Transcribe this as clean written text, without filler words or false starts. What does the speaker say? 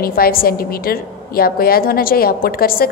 25 centimetre, ये आपको याद होना चाहिए, आप पुट कर सकते।